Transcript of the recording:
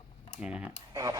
เนี่ยนะฮะ